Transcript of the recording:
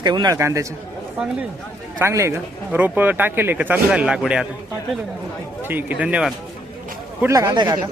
काय उन्हाळ कांद्याचं? चांगली. चांगले आहे का? रोप टाकेल का चालू झाले लागवडे आता? टाकेले ना. ठीक आहे, धन्यवाद. कुठला कांदा आहे काका?